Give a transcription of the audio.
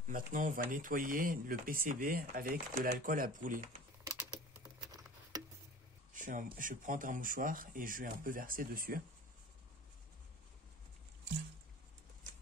Maintenant, on va nettoyer le PCB avec de l'alcool à brûler. Je vais prendre un mouchoir et je vais un peu verser dessus.